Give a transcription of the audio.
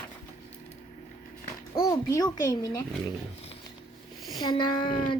오, 비디오 게임이네. 하나.